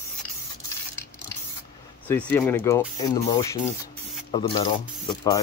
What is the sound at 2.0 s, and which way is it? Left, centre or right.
Speech, centre.